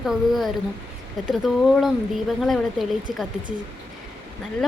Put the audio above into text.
കൗതുകമായിരുന്നു. എത്രത്തോളം ദീപങ്ങളെ ഇവിടെ തെളിയിച്ച് കത്തിച്ച് നല്ല.